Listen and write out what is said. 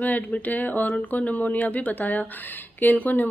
में एडमिट है और उनको निमोनिया भी बताया कि इनको।